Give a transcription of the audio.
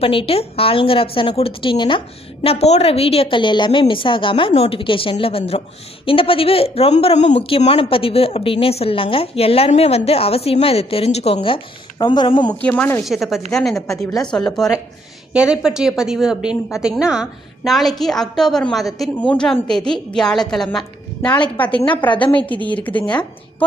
பண்ணிவிட்டு ஆளுங்கிற ஆப்ஷனை கொடுத்துட்டிங்கன்னா நான் போடுற வீடியோக்கள் எல்லாமே மிஸ் ஆகாமல் நோட்டிஃபிகேஷனில் வந்துடும். இந்த பதிவு ரொம்ப ரொம்ப முக்கியமான பதிவு அப்படின்னே சொல்லலாங்க. எல்லாருமே வந்து அவசியமாக இதை தெரிஞ்சுக்கோங்க. ரொம்ப ரொம்ப முக்கியமான விஷயத்தை பற்றி தான் நான் இந்த பதிவில் சொல்ல போகிறேன். எதை பற்றிய பதிவு அப்படின்னு பார்த்தீங்கன்னா, நாளைக்கு அக்டோபர் மாதத்தின் 3ஆம் தேதி வியாழக்கிழமை. நாளைக்கு பார்த்தீங்கன்னா பிரதமை திதி இருக்குதுங்க.